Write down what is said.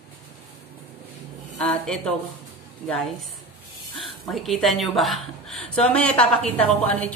At ito, guys. Makikita nyo ba? So, mamaya ipapakita ko kung ano.